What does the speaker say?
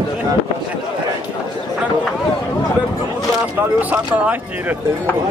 Como é que tu botou na fralda e o Satanás tira.